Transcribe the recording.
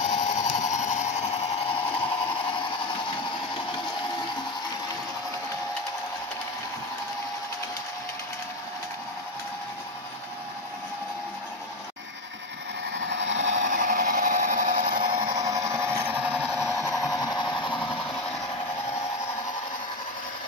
(no speech)